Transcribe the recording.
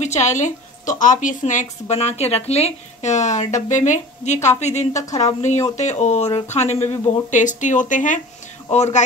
भी चाय लें तो आप ये स्नैक्स बना के रख लें डब्बे में, ये काफ़ी दिन तक ख़राब नहीं होते और खाने में भी बहुत टेस्टी होते हैं। और।